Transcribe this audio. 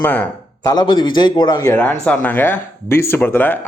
நம்ம தளபதி விஜய் கூட அவங்க டான்ஸ் ஆடினாங்க பீஸ்ட் படத்தில்.